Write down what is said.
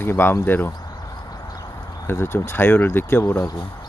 자기 마음대로. 그래서 좀 자유를 느껴보라고.